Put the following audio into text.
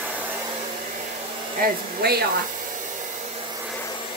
That is way off.